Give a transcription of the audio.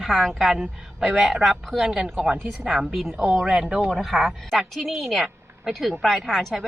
ทางกันไปแวะรับเพื่อนกันก่อนที่สนามบินโอแลนโดนะคะ จากที่นี่เนี่ยไปถึงปลายทางใช้เว